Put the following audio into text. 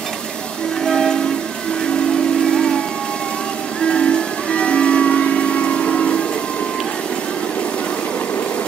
(no speech)